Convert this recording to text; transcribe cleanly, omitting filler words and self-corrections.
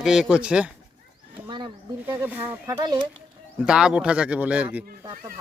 এ করছে। মানে বিলটাকে ফাটালে ডাব ওঠা যাকে বলে আর কি। ডাবটা।